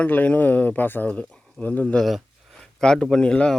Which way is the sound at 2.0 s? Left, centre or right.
Centre.